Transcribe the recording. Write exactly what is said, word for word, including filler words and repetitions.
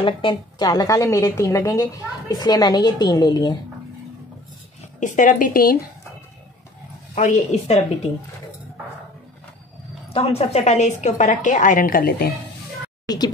लगते हैं, चार लगा लें, मेरे तीन लगेंगे इसलिए मैंने ये तीन ले लिए हैं। इस तरफ भी तीन और ये इस तरफ भी तीन। तो हम सबसे पहले इसके ऊपर रख के आयरन कर लेते हैं।